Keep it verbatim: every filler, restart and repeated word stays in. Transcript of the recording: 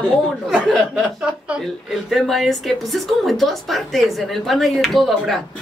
Mamón, o sea, el, el tema es que, pues es como en todas partes, en el P A N hay de todo ahora.